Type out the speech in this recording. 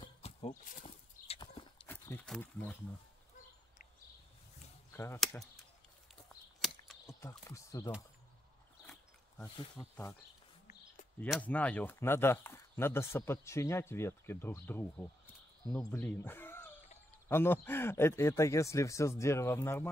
Оп. И тут можно. Короче, вот так пусть сюда. А тут вот так. Я знаю, надо соподчинять ветки друг другу. Ну блин. Оно, это если все с деревом нормально.